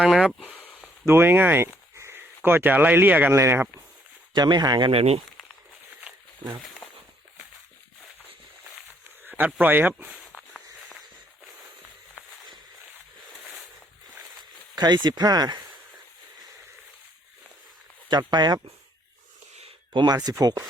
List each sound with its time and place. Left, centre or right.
0.0 s speech: centre
0.4 s a sound: centre
1.0 s speech: right
4.4 s speech: right
9.2 s a sound: centre
9.6 s speech: right
10.3 s walk: centre
14.8 s speech: right
18.1 s speech: right
19.9 s speech: right
20.4 s speech: right